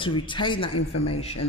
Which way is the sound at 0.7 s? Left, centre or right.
Left.